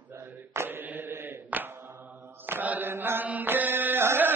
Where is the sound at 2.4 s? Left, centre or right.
Right.